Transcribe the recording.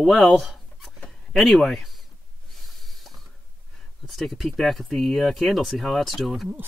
Well, anyway, let's take a peek back at the candle, see how that's doing.